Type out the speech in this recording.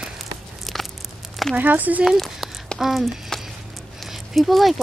My house is in. People like